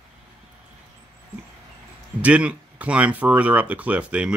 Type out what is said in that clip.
didn't climb further up the cliff. They